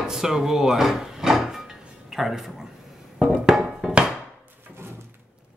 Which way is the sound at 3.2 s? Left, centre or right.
Centre.